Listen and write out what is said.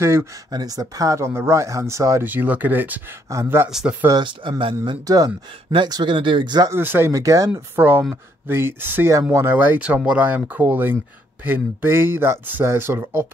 And it's the pad on the right hand side as you look at it, and that's the first amendment done. Next, we're going to do exactly the same again from the CM108 on what I am calling pin B. That's sort of